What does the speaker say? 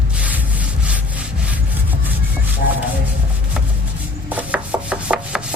ได้ครับ